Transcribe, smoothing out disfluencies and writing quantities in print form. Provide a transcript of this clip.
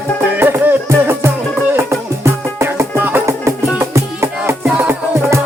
হেঁটে হেঁটে যাও রে কন্যা, একবার তুমি ফিরা চাও।